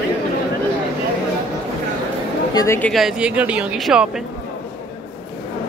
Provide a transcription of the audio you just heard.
ये देखिए गाइस, ये घड़ियों की शॉप है।